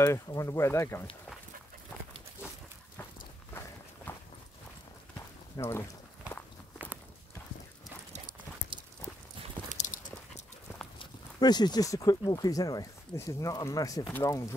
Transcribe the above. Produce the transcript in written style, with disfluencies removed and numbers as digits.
I wonder where they're going. No idea. This is just a quick walkies anyway. This is not a massive long